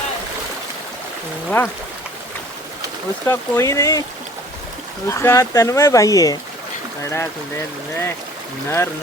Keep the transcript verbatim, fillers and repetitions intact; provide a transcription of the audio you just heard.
वाह, उसका कोई नहीं, उसका तन्मय भाई है. कडक ले ले नर.